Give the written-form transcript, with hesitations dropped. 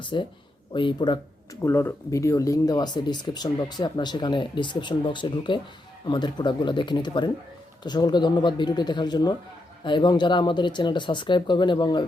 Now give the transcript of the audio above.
আছে, ওই প্রোডাক্টগুলোর video link দেওয়া আছে ডিসক্রিপশন বক্সে, আপনারা সেখানে ডিসক্রিপশন বক্সে ঢুকে আমাদের প্রোডাক্টগুলো দেখে নিতে পারেন। তো সকলকে ধন্যবাদ ভিডিওটি দেখার জন্য, এবং যারা আমাদের এই চ্যানেলটা সাবস্ক্রাইব করবেন এবং